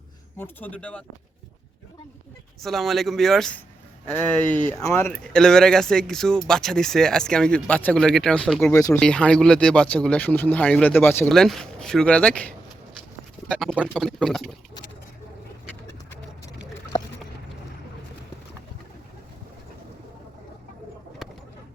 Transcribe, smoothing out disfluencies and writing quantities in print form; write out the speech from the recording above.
মোট 14টা বাচ্চা। আসসালামু আলাইকুম ভিউয়ার্স, এই আমার অ্যালোভেরা গাছে কিছু বাচ্চা দিচ্ছে। আজকে আমি বাচ্চাগুলোকে ট্রান্সফার করবো এই হাঁড়িগুলোতে, বাচ্চাগুলো সুন্দর সুন্দর হাঁড়িগুলোতে বাচ্চাগুলো। শুরু করা যাক।